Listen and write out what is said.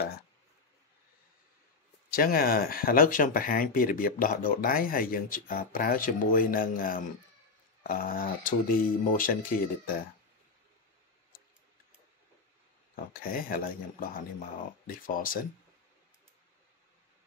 បាទចឹងឥឡូវខ្ញុំបង្ហាញពីរបៀបដោះដូរដៃហើយយើងប្រើជាមួយនឹង 2D motion key editor។ OK ឥឡូវខ្ញុំដោះអានេះមក default សិន។